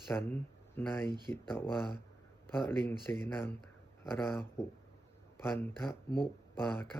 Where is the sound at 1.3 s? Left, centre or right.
Centre.